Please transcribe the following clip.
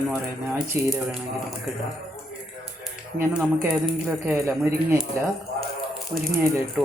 എന്ന് പറയുന്ന ആ ചീര വേണമെങ്കിൽ നമുക്കിടാം. ഇങ്ങനെ നമുക്ക് ഏതെങ്കിലുമൊക്കെ ഇല, മുരിങ്ങയില ഇട്ട്.